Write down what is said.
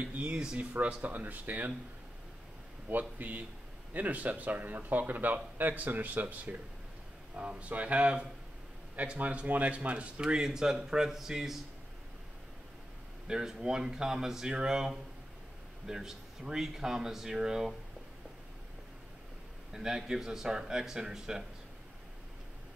Easy for us to understand what the intercepts are, and we're talking about x-intercepts here. So I have x minus 1, x minus 3 inside the parentheses. There's 1 comma 0, there's 3 comma 0, and that gives us our x-intercept.